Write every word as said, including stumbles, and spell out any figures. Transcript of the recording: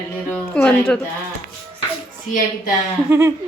ಒಂದು. ಸಿಹಿಯಾಗಿತ್ತಾ?